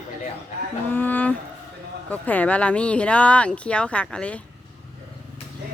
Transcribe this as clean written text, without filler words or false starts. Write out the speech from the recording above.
ไปแล้วนะ กกแผ่บารมีพี่น้องเคี้ยวคักอะไร